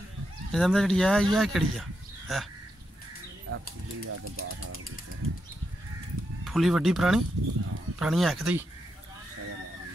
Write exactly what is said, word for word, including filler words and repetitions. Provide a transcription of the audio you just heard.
ایہدا مطلب جیہڑی ایہہ ایہہ کیہڑی آ؟ ایہہ ایہہ پھلی آ تے باہر آ۔ پھلی وڈی پرانی پرانی ہے کتے ہی۔